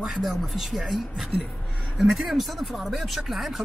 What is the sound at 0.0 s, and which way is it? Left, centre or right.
Speech, centre.